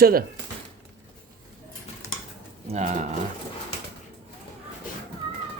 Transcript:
Nah.